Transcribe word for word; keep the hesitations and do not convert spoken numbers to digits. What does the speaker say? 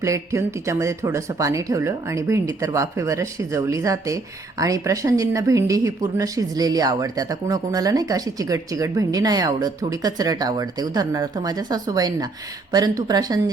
Plate ठेवून तिच्यामध्ये थोडंसं पाणी ठेवलं आणि भेंडी तर वाफेवरच शिजवली जाते. आणि प्रशांतजींना भेंडी ही पूर्ण शिजलेली आवडते. आता कुणाकुणाला नाही का अशी चिकट चिकट भेंडी नाही आवडत, थोडी कचरट आवडते, उदाहरणार्थ माझ्या सासूबाईंना. परंतु प्रशांत.